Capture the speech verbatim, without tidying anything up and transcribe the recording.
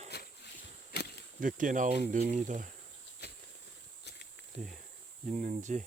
늦게 나온 능이들 있는지.